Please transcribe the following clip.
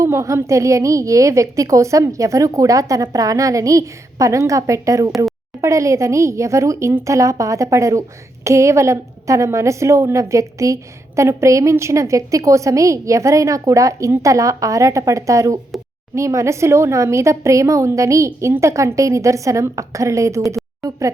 మొహం తెలియని ఏ వ్యక్తి కోసం ఎవరు కూడా తన ప్రాణాలని పణంగా పెట్టరు. కనపడలేదని ఎవరు ఇంతలా బాధపడరు. కేవలం తన మనసులో ఉన్న వ్యక్తి, తను ప్రేమించిన వ్యక్తి కోసమే ఎవరైనా కూడా ఇంతలా ఆరాటపడతారు. నీ మనసులో నా మీద ప్రేమ ఉందని ఇంతకంటే నిదర్శనం అక్కర్లేదు. నువ్వు.